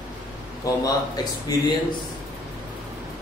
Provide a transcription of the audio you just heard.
Comma experience.